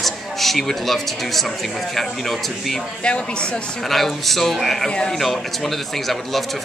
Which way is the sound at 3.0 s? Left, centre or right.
Left.